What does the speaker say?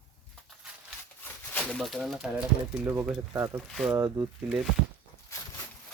बकऱ्यांना खायला टाकले. पिल्लो बघू शकता, आता दूध पिलेत.